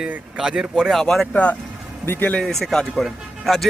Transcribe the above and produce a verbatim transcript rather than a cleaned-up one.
কাজের পরে আবার একটা বিকেলে এসে কাজ করেন। আর যে।